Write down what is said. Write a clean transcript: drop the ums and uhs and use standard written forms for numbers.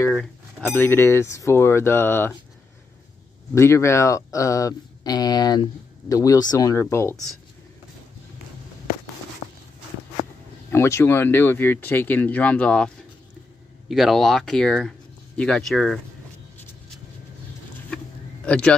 I believe it is for the bleeder valve and the wheel cylinder bolts. And what you want to do if you're taking the drums off, you got a lock here, you got your adjust.